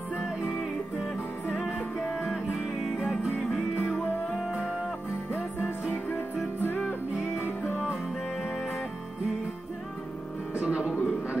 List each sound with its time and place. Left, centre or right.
2.1 s music: centre
6.0 s music: left
10.6 s music: right